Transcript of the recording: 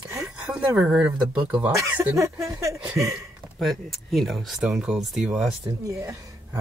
I've never heard of the Book of Austin. But, you know, Stone Cold Steve Austin. Yeah.